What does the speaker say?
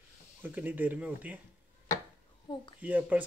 और कितनी देर में होती है। ये अपर।